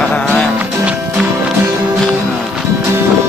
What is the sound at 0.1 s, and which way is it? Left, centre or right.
Music, centre.